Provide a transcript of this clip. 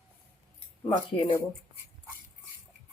মাখিয়ে নেব।